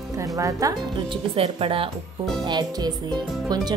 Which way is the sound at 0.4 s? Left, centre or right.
Right.